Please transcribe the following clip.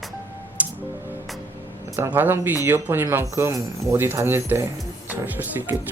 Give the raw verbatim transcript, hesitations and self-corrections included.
일단 가성비 이어폰인 만큼 뭐 어디 다닐 때 잘 쓸 수 있겠죠.